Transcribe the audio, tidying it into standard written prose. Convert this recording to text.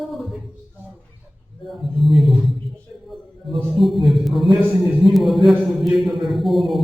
Зрозуміло. Наступне. Про внесення змін в адресу об'єкта нерухомого.